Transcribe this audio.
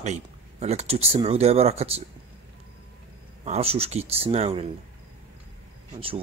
الا كنتو تسمعوا دابا راه ما عرفتش واش كيتسمع ولا لا. نشوف.